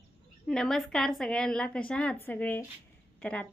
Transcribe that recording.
नमस्कार सगळ्यांना, कशा आहात सगळे? तर आता.